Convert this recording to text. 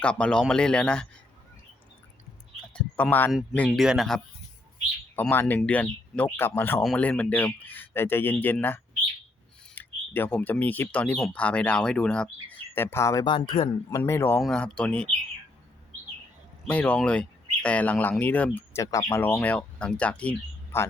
กลับมาร้องมาเล่นแล้วนะ ประมาณ1 เดือนนะครับ ประมาณ1 เดือน นกกลับมาร้องมาเล่นเหมือนเดิม แต่ใจเย็นๆนะ เดี๋ยวผมจะมีคลิปตอนที่ผมพาไปดาวให้ดูนะครับ แต่พาไปบ้านเพื่อนมันไม่ร้องนะครับ ตัวนี้ ไม่ร้องเลย แต่หลังๆนี้เริ่มจะกลับมาร้องแล้ว หลังจากที่ผ่าน